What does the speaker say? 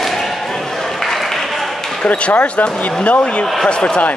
Could have charged them. You'd know you press for time.